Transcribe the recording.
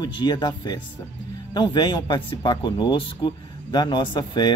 Dia da festa. Então venham participar conosco da nossa festa.